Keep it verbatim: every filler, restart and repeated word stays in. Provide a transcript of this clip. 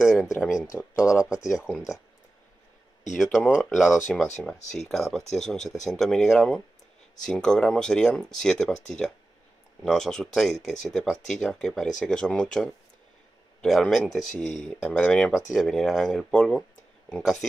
Del entrenamiento, todas las pastillas juntas. Y yo tomo la dosis máxima. Si cada pastilla son setecientos miligramos, cinco gramos serían siete pastillas. No os asustéis que siete pastillas, que parece que son muchos, realmente si en vez de venir en pastillas vinieran en el polvo, un cacito.